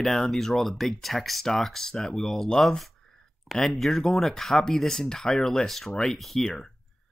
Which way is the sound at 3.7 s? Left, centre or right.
Centre.